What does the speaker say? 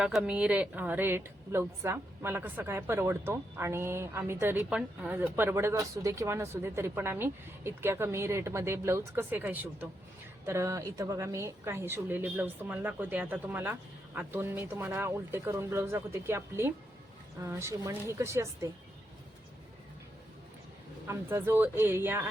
कमी रेट ब्लाऊजचा मला कसं काय परवडतो आणि आम्ही तरी पण परवडत असू दे किंवा नसू दे, तरी पण आम्ही इतक्या कमी रेटमध्ये ब्लाऊज कसे काय शिवतो. तर इथं बघा, मी काही शिवलेले ब्लाऊज तुम्हाला दाखवते. आता तुम्हाला आतून मी तुम्हाला उलटे करून ब्लाऊज दाखवते की आपली शिवण ही कशी असते. आमचा जो एरिया.